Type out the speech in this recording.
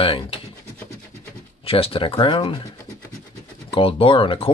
Bank. Chest and a crown. Gold bar and a coin.